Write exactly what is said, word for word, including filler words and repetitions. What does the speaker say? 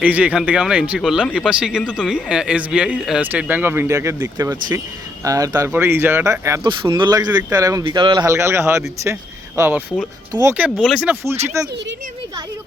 এই যে এখান থেকে আমরা এন্ট্রি করলাম, এপাশেই কিন্তু তুমি SBI, state bank of ইন্ডিয়াকে দেখতে পাচ্ছি। আর তারপরে এই জায়গাটা এত সুন্দর লাগছে দেখতে। আর এখন বিকালবেলা হালকা হালকা হাওয়া দিচ্ছে। ও আবার ফুল, তুই ওকে বলেছি না ফুল ছিটতে। আমি গাড়ির।